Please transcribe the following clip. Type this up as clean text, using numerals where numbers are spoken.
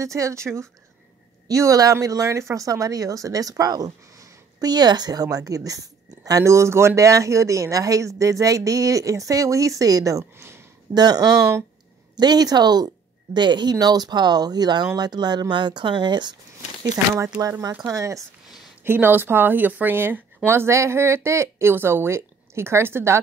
To tell the truth. You allow me to learn it from somebody else, and that's a problem. But yeah, I said, oh my goodness. I knew it was going downhill then. I hate that Zach did and said what he said though. Then he told that he knows Paul. He like, I don't like to lie to my clients. He said, I don't like to lie to my clients. He knows Paul. He a friend. Once Zach heard that, it was over with. He cursed the doctor.